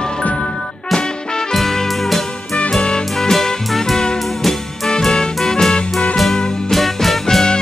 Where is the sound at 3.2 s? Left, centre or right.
Centre.